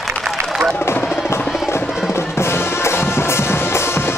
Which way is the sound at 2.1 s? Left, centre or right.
Left.